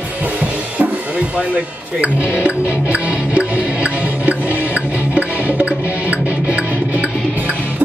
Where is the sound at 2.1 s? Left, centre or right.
Right.